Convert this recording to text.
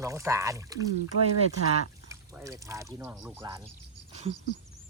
หนองสานี่ ปล่อยไว้ท่า ไว้ไปทาพี่น้องลูกหลาน